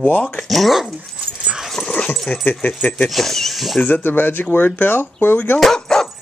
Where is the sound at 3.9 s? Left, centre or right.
Left.